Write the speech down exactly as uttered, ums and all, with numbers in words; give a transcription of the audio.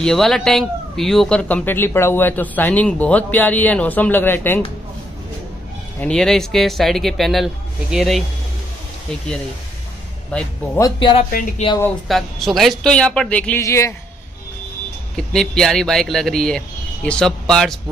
ये वाला tank P U होकर कम्प्लीटली पड़ा हुआ है, तो शाइनिंग बहुत प्यारी है एंड ऑसम लग रहा है टैंक। एंड ये रही इसके साइड के पैनल, एक ये रही, एक ये रही। भाई बहुत प्यारा पेंट किया हुआ उस्ताद। सो गाइस तो यहाँ पर देख लीजिए कितनी प्यारी बाइक लग रही है। ये सब पार्ट्स।